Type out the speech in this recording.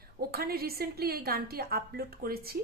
ওখানে রিসেন্টলি এই গানটি আপলোড করেছি।